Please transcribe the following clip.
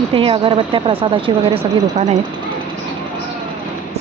इथे हे अगरबत्त्या, प्रसादाची वगैरे सगळी दुकानं आहेत.